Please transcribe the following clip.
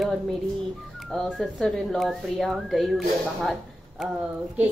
और मेरी sister in law प्रिया गई हुई है बाहर।